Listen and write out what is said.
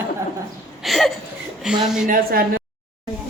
મામીના અચાર.